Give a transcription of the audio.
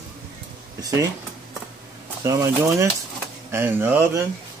You see? So am I doing this? And in the oven.